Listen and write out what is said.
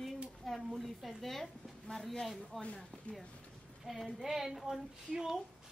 Molefe there, Maria and Honor here. And then on cue,